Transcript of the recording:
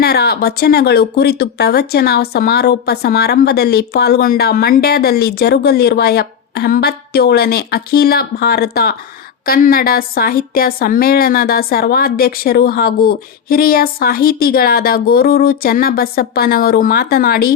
ವಚನಗಳು ಕುರಿತು ಪ್ರವಚನ ಸಮಾರೋಪ ಸಮಾರಂಭದಲ್ಲಿ ಪಾಲ್ಗೊಂಡ ಮಂಡ್ಯದಲ್ಲಿ ಜರುಗಲಿರುವ 87ನೇ ಅಖಿಲ ಭಾರತ ಕನ್ನಡ ಸಾಹಿತ್ಯ ಸಮ್ಮೇಳನದ ಸರ್ವಾಧ್ಯಕ್ಷರು ಹಾಗೂ ಹಿರಿಯ ಸಾಹಿತಿಗಳಾದ ಗೊರೂರು ಚನ್ನಬಸಪ್ಪನವರು ಮಾತನಾಡಿ.